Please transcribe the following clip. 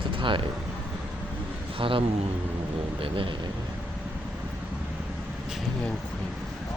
Time. 사람 보는 데네. King and Queen.